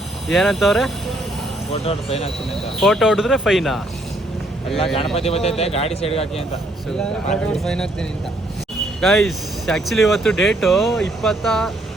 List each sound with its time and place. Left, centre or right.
0.3 s speech: centre
1.7 s a man's voice: centre
2.8 s speech: centre
5.1 s a man's voice: centre
7.4 s speech: centre
9.0 s speech: centre